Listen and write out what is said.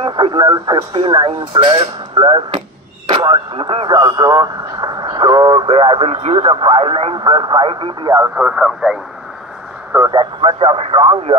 Signal 59 plus plus for dBs also. So I will give the 59 plus 5 dB also sometime. So that much of strong you